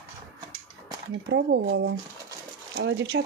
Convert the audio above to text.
Не пробувала. Але дівчата.